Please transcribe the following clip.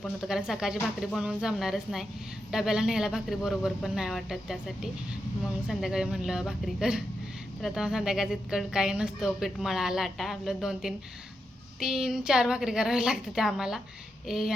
पण होतं, कारण सकाळची भाकरी बनवून जमणारच नाही, डब्याला न्यायला भाकरी बरोबर पण नाही वाटत, त्यासाठी मग संध्याकाळी म्हणलं भाकरी कर. तर आता संध्याकाळचं इतकं काही नसतं, पीठ मळा लाटा, आपलं 2 3 3 4 भाकरी करावी लागते ते आम्हाला.